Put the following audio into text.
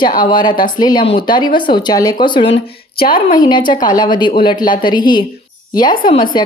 आवारात असलेल्या मुतारी व शौचालय कोसळून 4 महिन्याचा कालावधी उलटला तरीही या समस्या.